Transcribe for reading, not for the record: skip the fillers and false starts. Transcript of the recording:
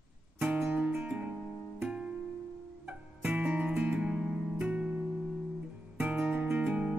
(no speech)